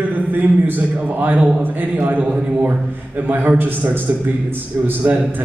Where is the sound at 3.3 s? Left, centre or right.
Right.